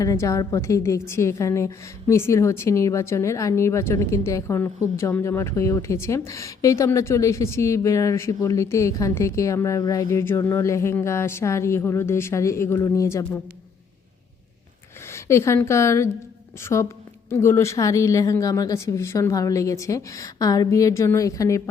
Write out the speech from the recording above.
এখানে যাওয়ার পথেই দেখছি এখানে মিছিল হচ্ছে নির্বাচনের, আর নির্বাচন কিন্তু এখন খুব জমজমাট হয়ে উঠেছে। এই তো আমরা চলে এসেছি বেনারসি পল্লীতে। এখান থেকে আমরা ব্রাইডের জন্য লেহেঙ্গা, শাড়ি, হলুদের শাড়ি এগুলো নিয়ে যাব। এখানকার সবগুলো শাড়ি, লেহেঙ্গা আমার কাছে ভীষণ ভালো লেগেছে। আর বিয়ের জন্য এখানে।